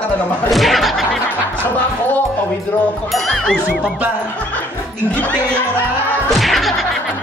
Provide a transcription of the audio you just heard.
Ka na naman. Sa bangko, pa-withdraw. Uso pa ba? Inggitera!